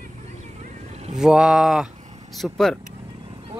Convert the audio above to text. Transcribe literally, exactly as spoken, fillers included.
वाह, सुपर।